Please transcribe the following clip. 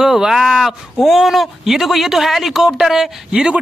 वाह, oh no, ये देखो, ये तो हेलीकॉप्टर है। ये देखो।